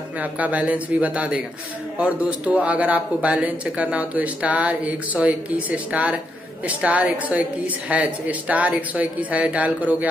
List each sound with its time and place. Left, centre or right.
0.2 s a woman's voice: centre